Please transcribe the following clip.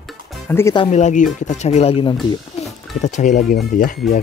Nanti kita ambil lagi yuk, kita cari lagi nanti yuk. Kita cari lagi nanti ya, biar.